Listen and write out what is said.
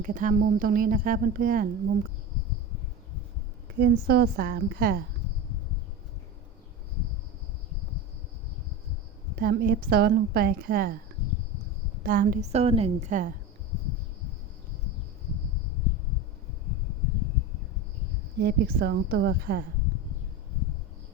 ก็ทำมุมตรงนี้นะคะเพื่อนๆ มุม ขึ้นโซ่3ค่ะ ทำ F ซ้อนลงไปค่ะ ตามด้วยโซ่1ค่ะ เย็บอีก2ตัวค่ะ